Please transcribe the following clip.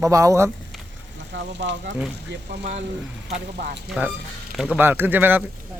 เบาๆครับ ราคาเบาๆครับเหยียบประมาณ1,000 กว่าบาทแค่นั้นครับ 1,000 กว่าบาทขึ้นใช่ไหมครับ